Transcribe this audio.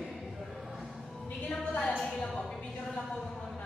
Tigil lang po tayo, tigil lang po. Pipicture lang po.